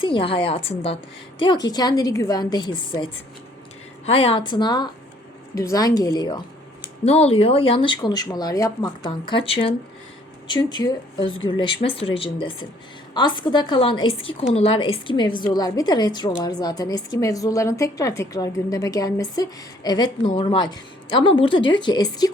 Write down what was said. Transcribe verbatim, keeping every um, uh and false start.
Ya hayatından. Diyor ki kendini güvende hisset. Hayatına düzen geliyor. Ne oluyor? Yanlış konuşmalar yapmaktan kaçın. Çünkü özgürleşme sürecindesin. Askıda kalan eski konular, eski mevzular, bir de retro var zaten. Eski mevzuların tekrar tekrar gündeme gelmesi evet normal. Ama burada diyor ki eski